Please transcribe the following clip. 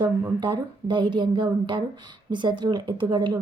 ఉంటారు, ధైర్యంగా ఉంటారు. మీ శత్రువుల ఎత్తుగడలు.